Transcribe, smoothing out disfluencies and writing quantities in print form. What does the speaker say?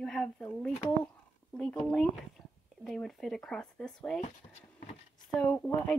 You have the legal length. They would fit across this way. So what I